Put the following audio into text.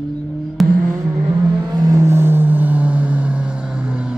(no speech)